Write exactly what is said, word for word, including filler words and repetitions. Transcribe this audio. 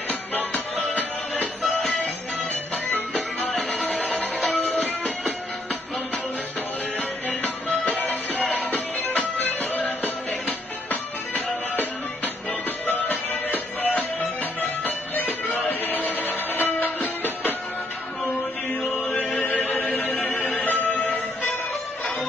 No llores.